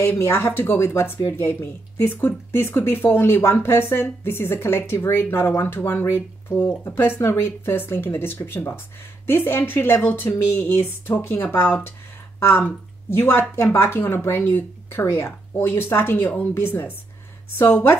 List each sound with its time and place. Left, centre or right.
0.0 s speech: left